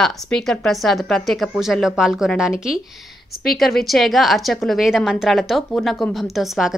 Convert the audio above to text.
Speaker Prasad ప్రత్యేక పూజల్లో పాల్గొనడానికి స్పీకర్ విచ్చేయగా అర్చకులు వేద మంత్రాలతో పూర్ణకుంభంతో స్వాగతం.